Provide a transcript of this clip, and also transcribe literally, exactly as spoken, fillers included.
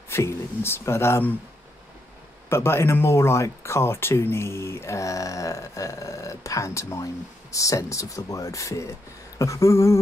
feelings, but um, but but in a more like cartoony uh, uh, pantomime sense of the word fear.